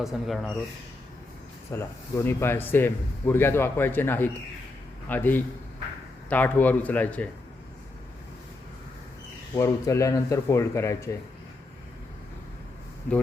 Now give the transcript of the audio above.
आसन करणार आहोत. चला, दोन्ही पाय सेम, गुडघ्यात वाकवायचे नाहीत. आधी ताठ वर उचलायचे, वर उचलल्यानंतर फोल्ड करायचे.